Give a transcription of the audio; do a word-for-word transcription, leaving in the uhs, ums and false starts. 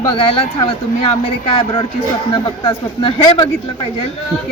बघायलाच हवं. तुम्ही अमेरिका अब्रॉडची स्वप्न बघता, स्वप्न हे बघितलं पाहिजे.